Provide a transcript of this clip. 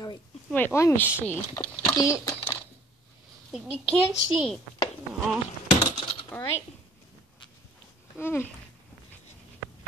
Wait, let me see. See? You can't see. Oh. Alright.